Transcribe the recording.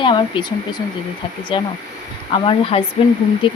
আমার পেছন পেছন যেতে থাকে জানো। আমার হাজব্যান্ড ঘুম থেকে।